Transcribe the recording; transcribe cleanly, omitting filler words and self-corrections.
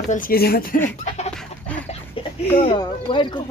48 KG मात्रै। त्यो वाइटको।